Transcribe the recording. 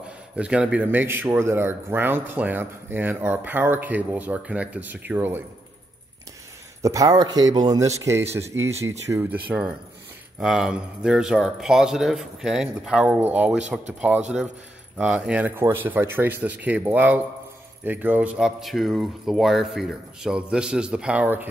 is going to be to make sure that our ground clamp and our power cables are connected securely. The power cable in this case is easy to discern. There's our positive, okay? The power will always hook to positive. And of course, if I trace this cable out, it goes up to the wire feeder. So this is the power cable.